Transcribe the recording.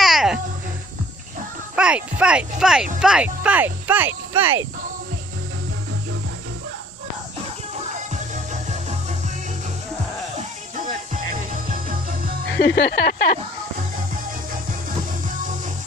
Fight, fight, fight, fight, fight, fight, fight.